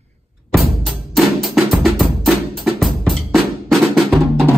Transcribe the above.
(no speech)